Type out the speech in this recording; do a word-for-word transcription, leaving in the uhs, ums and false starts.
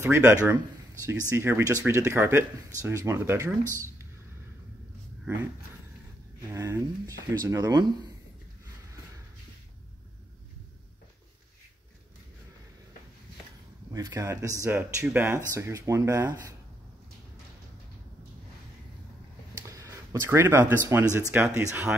Three bedroom. So you can see here we just redid the carpet. So here's one of the bedrooms, all right? And here's another one. We've got, this is a two bath, so here's one bath. What's great about this one is it's got these high